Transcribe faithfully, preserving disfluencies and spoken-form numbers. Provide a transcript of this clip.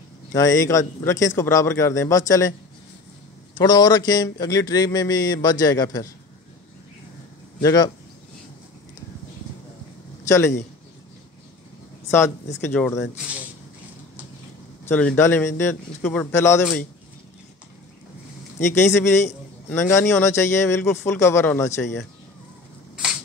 हाँ एक हाथ रखें, इसको बराबर कर दें, बस चलें। थोड़ा और रखें, अगली ट्रे में भी बच जाएगा फिर जगह। चले जी, साथ इसके जोड़ दें। चलो जी, डालें, इसके ऊपर फैला दें भाई। ये कहीं से भी नंगा नहीं होना चाहिए, बिल्कुल फुल कवर होना चाहिए।